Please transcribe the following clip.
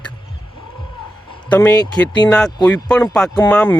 તમે ખેતીના કોઈપણ પાકમાં.